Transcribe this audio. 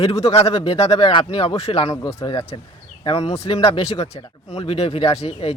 বহির্ভূত কাজ হবে, বেদাত হবে, আপনি অবশ্যই লানতগ্রস্ত হয়ে যাচ্ছেন। এবং মুসলিমরা বেশি করছে এটা। মূল ভিডিও ফিরে আসি। এই।